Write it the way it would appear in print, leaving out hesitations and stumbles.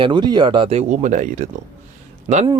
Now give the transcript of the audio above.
ഞാൻ ഉരിയാടാതെ ഊമനായിരുന്നു. നന്മ.